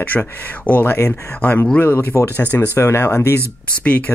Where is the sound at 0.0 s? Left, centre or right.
Left.